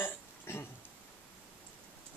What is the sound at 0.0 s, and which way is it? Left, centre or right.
Burping, left.